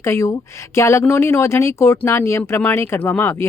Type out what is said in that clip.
કહ્યું કે આ લગ્નોની નોંધણી કોર્ટના નિયમ પ્રમાણે કરવામાં આવી.